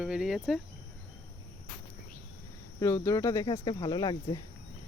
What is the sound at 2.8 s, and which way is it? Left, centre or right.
Speech, centre.